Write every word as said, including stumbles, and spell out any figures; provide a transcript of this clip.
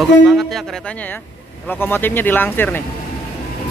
Bagus banget ya keretanya ya. Lokomotifnya dilangsir nih.